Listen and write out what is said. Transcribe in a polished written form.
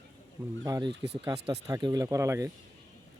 বাড়ির কিছু কাজ টাজ থাকে, ওগুলো করা লাগে।